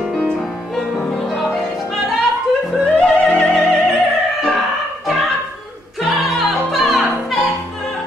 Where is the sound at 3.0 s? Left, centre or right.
Centre.